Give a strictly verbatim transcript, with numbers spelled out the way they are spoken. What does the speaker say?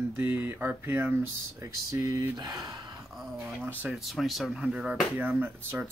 The R P Ms exceed, oh, I wanna say it's twenty-seven hundred R P M. It starts